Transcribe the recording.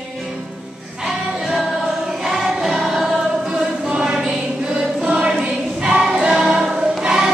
Hello, hello, good morning, good morning, hello.